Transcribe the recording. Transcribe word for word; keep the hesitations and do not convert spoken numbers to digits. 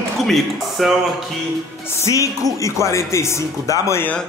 Comigo. São aqui cinco e quarenta e cinco da manhã.